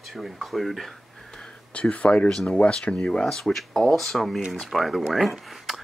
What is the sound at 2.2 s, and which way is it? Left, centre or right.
Speech, centre.